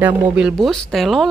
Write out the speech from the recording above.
Ada mobil bus, telolet.